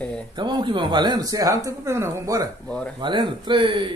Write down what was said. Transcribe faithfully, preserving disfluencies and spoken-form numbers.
É. Então vamos que vamos, valendo? Se errar não tem problema não, vamos embora. Bora. Valendo? Três.